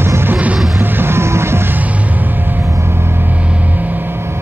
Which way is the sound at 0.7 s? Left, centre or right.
Right.